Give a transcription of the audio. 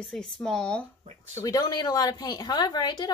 Obviously small, so we don't need a lot of paint. However, I did